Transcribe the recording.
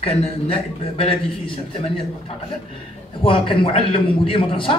كان نائب بلدي في سنة 8 أعتقد، هو كان معلم ومدير مدرسه.